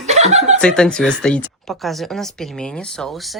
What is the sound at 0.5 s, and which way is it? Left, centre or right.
Speech, centre.